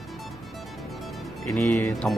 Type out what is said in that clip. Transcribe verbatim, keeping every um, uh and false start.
Ini tombol.